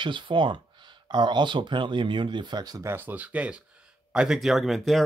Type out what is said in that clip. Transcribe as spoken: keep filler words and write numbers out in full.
Form are also apparently immune to the effects of the basilisk gaze. I think the argument there